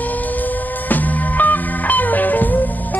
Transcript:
(no speech)